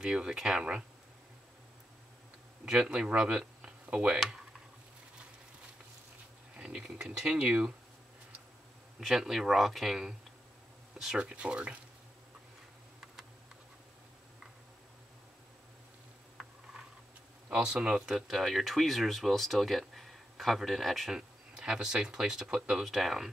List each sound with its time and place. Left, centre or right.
0.0 s speech: centre
2.6 s speech: centre
6.7 s speech: centre
7.2 s speech: right
9.0 s speech: centre
11.3 s speech: right
17.5 s speech: centre
21.1 s a sound: centre
21.7 s speech: centre
22.8 s speech: centre